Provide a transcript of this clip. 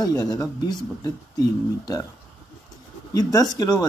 ये आ जाएगा 20/3 मीटर। ये 10 किलो।